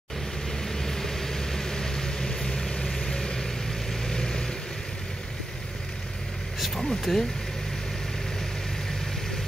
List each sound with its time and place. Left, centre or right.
0.5 s vehicle: centre
6.6 s speech: centre